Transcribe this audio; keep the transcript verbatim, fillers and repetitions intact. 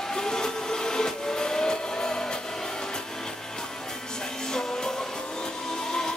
Sei solo tu.